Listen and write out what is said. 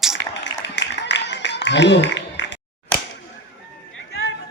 Hello.